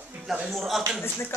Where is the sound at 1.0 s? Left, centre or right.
Left.